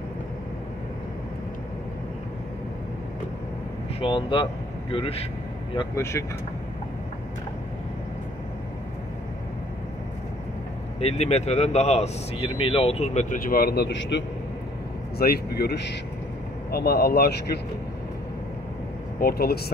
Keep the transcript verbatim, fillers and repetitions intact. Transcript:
Şu anda görüş yaklaşık elli metreden daha az. yirmi ile otuz metre civarında düştü. Zayıf bir görüş. Ama Allah'a şükür ortalık